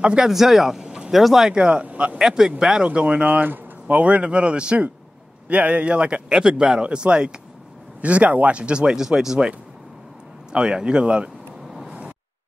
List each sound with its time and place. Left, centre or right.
0.2 s speech: centre
0.8 s a sound: right
1.1 s speech: centre
1.5 s speech: right
2.1 s speech: centre
2.9 s speech: right
3.3 s speech: right
8.0 s speech: right; by 9.5 s centre
10.5 s speech: right